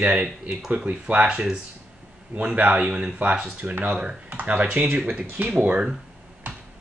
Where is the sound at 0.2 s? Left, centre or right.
Centre.